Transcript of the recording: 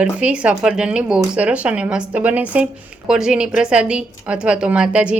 બરફી સફરજનની બહુ સરસ અને મસ્ત બને છે. ઠાકોરજીની પ્રસાદી અથવા તો માતાજી.